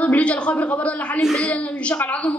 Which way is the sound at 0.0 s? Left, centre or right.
Left.